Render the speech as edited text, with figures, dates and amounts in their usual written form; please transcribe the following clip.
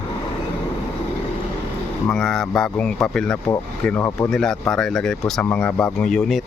Mga bagong papel na po kinuha po nila at para ilagay po sa mga bagong unit.